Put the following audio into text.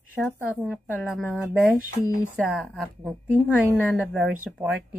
Shoutout nga pala mga beshi sa aking team Haina na very supportive.